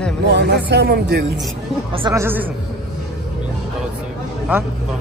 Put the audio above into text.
Ну, а на самом деле? А сен қанша жасайсың? А?